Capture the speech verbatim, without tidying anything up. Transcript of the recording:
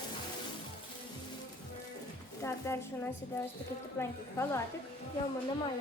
Так, далі у нас іде ось такий тепленький халатик. В ньому немає.